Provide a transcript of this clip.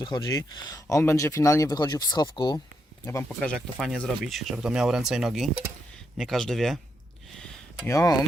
Wychodzi. On będzie finalnie wychodził w schowku. Ja Wam pokażę, jak to fajnie zrobić, żeby to miało ręce i nogi. Nie każdy wie. I on